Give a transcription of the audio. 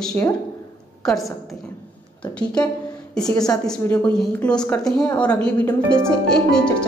Share कर सकते हैं। तो ठीक है, इसी के साथ इस वीडियो को यहीं क्लोज करते हैं और अगली वीडियो में फिर से एक नई चर्चा।